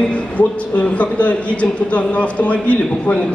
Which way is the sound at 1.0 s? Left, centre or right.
Left.